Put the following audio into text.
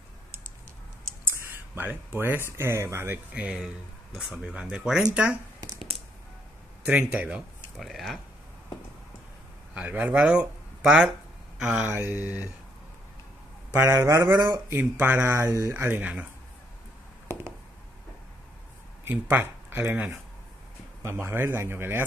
Vale, pues los zombies van de 40, 32, pues le da al bárbaro, par al bárbaro, impar al enano. Impar al enano. Vamos a ver el daño que le hace.